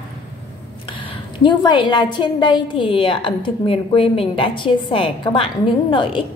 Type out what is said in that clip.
Như vậy là trên đây thì ẩm thực miền quê mình đã chia sẻ các bạn những lợi ích.